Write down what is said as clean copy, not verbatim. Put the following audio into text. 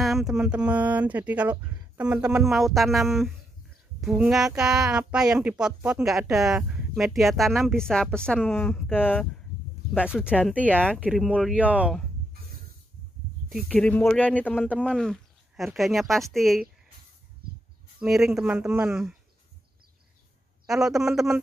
Teman-teman. Jadi kalau teman-teman mau tanam bunga kah apa yang di pot-pot nggak ada media tanam, bisa pesan ke Mbak Sujanti ya, Girimulyo. Di Girimulyo ini teman-teman, harganya pasti miring teman-teman. Kalau teman-teman